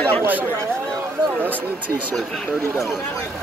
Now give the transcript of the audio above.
Hustling t-shirt for $30.